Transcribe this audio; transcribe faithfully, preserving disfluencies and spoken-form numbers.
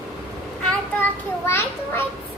આ તો આખી વ્હાઈટ વ્હાઈટ.